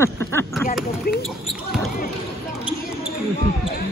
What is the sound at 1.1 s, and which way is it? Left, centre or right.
Speech, left.